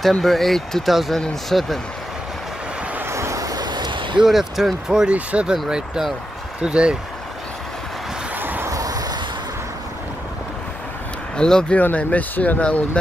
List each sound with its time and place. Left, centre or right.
0.2 s speech: centre
3.1 s vehicle: right
4.2 s speech: centre
5.1 s speech: right
5.7 s speech: centre
8.4 s vehicle: right
11.3 s speech: centre
11.7 s speech: left